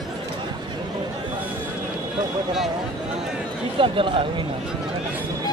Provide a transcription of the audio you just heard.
ᱪᱤᱠᱟᱢ ᱪᱟᱞᱟᱜᱼᱟ ᱦᱩᱭᱱᱟ?